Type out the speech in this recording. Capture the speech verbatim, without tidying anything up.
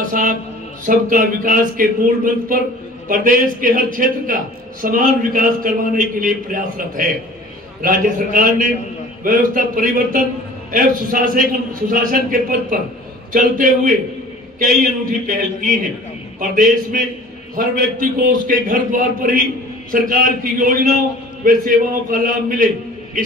साथ सबका विकास के मूल मंत्र पर प्रदेश के हर क्षेत्र का समान विकास करवाने के लिए प्रयासरत है। राज्य सरकार ने व्यवस्था परिवर्तन एवं सुशासन सुशासन के पथ पर चलते हुए कई अनूठी पहल की हैं। प्रदेश में हर व्यक्ति को उसके घर द्वार पर ही सरकार की योजनाओं व सेवाओं का लाभ मिले।